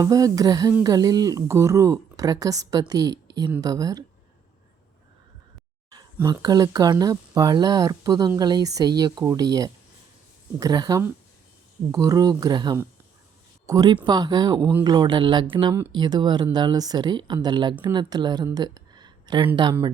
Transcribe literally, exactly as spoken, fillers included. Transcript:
நவ கிரகங்களில் குரு பிரகஸ்பதி என்பவர் மக்களுக்கான பல அற்புதங்களை செய்யக்கூடிய கிரகம் குரு கிரகம். குறிப்பாக உங்களோட லக்னம் எதுவாக இருந்தாலும் சரி, அந்த லக்னத்திலிருந்து ரெண்டாம் இடம்.